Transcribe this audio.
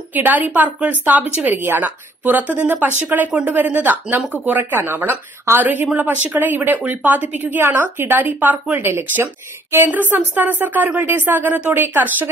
കിടാരി പാർക്കുകൾ സ്ഥാപിച്ചു വരികയാണ്. പുറത്തുനിന്ന് പശുക്കളെ കൊണ്ടുവരുന്നത് നമുക്ക് കുറയ്ക്കാനാവണം. ആരോഗ്യമുള്ള പശുക്കളെ ഇവിടെ ഉൽപ്പാദിപ്പിക്കുകയാണ് കിടാരി പാർക്കുകളുടെ ലക്ഷ്യം. കേന്ദ്ര സംസ്ഥാന സർക്കാരുകളുടെ സഹകരണത്തോടെ കർഷക